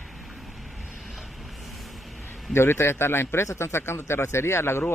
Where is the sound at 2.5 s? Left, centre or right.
Left.